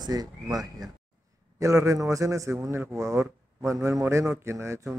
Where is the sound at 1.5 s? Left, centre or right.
Right.